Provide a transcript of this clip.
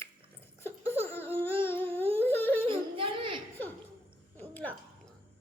എന്താണ്? ഇല്ല.